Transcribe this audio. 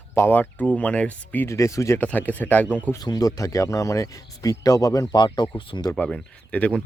পাওয়ার two মানে speed ratio যেটা থাকে সেটা একদম খুব সুন্দর থাকে। আপনার মানে স্পিডটাও পাবেন, পাওয়ারটাও খুব সুন্দর পাবেন। এই দেখুন।